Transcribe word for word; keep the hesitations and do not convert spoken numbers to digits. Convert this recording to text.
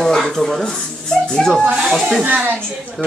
जुठो पऱ्यो हिजो अस्ति।